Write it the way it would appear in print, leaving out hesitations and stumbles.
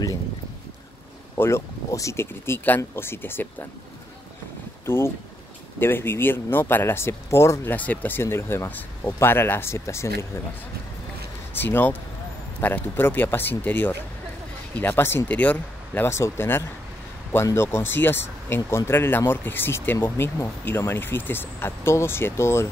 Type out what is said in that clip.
O si te critican o si te aceptan. Tú debes vivir no por la aceptación de los demás o para la aceptación de los demás, sino para tu propia paz interior. Y la paz interior la vas a obtener cuando consigas encontrar el amor que existe en vos mismo y lo manifiestes a todos y a todos los